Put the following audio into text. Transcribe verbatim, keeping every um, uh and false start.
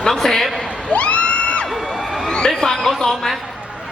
น้องเซฟ ได้ฟังเขาซ้อมไหม